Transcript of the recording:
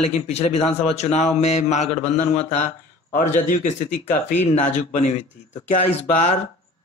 लेकिन पिछले विधानसभा चुनाव में महागठबंधन हुआ था और जदयू की स्थिति काफी नाजुक बनी हुई थी। तो क्या इस बार